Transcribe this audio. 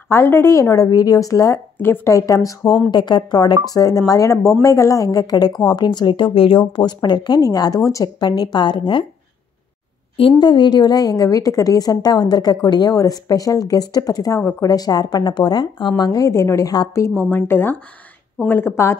Already என்னோடய வீடியோஸில் gift items, home decor products, இந்த மாதிரியான பொம்மைகள்லாம் எங்கே கிடைக்கும் அப்படின்னு சொல்லிட்டு வீடியோ போஸ்ட் பண்ணியிருக்கேன். நீங்கள் அதுவும் செக் பண்ணி பாருங்கள். இந்த வீடியோவில் எங்கள் வீட்டுக்கு ரீசெண்டாக வந்திருக்கக்கூடிய ஒரு ஸ்பெஷல் கெஸ்ட்டு பற்றி தான் உங்கள் கூட ஷேர் பண்ண போகிறேன். ஆமாங்க, இது என்னுடைய ஹாப்பி மூமெண்ட்டு தான். உங்களுக்கு பார்த்து.